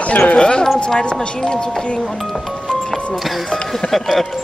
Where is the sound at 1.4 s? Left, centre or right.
Left.